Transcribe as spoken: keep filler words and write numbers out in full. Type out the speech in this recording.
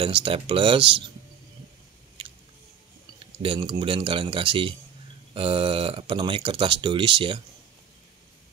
Staples dan kemudian kalian kasih eh, apa namanya kertas dolis ya.